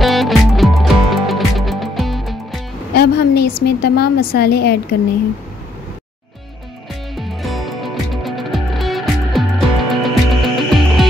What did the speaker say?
अब हमने इसमें तमाम मसाले ऐड करने हैं।